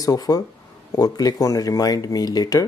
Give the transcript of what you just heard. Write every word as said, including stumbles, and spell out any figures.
Offer or click on remind me later.